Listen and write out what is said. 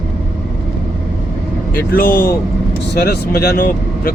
એટલો સરસ મજાનો.